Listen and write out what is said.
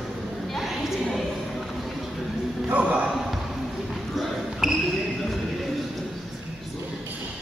Go.